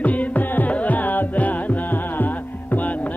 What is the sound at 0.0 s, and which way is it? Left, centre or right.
Carnatic music, left.